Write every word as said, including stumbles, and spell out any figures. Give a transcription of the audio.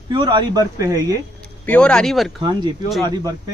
Pure आरी work पे है ये। प्योर आरी वर्क। हाँ जी, प्योर आरी वर्क पे।